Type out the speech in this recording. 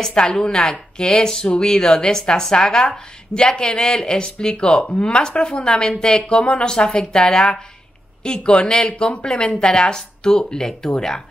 Esta luna que he subido de esta saga, ya que en él explico más profundamente cómo nos afectará y con él complementarás tu lectura.